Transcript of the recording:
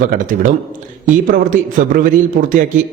കടത്തിവിടും. ഈ പ്രവൃത്തി ഫെബ്രുവരിയിൽ പൂർത്തിയാക്കി.